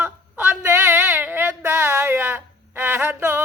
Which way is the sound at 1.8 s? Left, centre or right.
Right.